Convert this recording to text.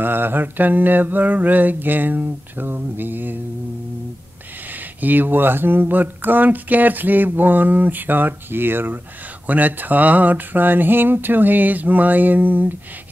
And never again to me. He wasn't but gone scarcely one short year when a thought ran into his mind.